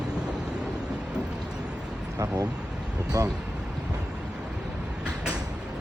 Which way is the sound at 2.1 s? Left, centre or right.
Right.